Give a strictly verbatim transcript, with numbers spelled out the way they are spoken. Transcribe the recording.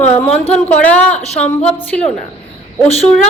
মন্থন করা সম্ভব ছিল না। অসুররা।